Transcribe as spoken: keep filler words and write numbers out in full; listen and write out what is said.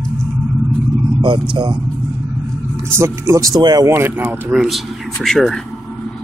But uh, it look, looks the way I want it now with the rims, for sure.